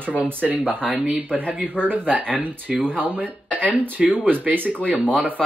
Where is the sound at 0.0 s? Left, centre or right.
Right.